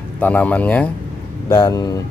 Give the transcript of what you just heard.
tanamannya, dan